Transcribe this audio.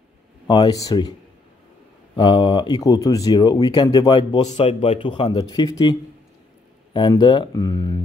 I3 equal to 0. We can divide both sides by 250 and.